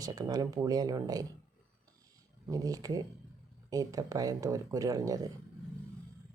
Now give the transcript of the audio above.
എന്നാലും പുളിയെല്ലാം ഉണ്ടായി. ഇതിലേക്ക് ഈത്തപ്പഴം കുരു കളഞ്ഞത്.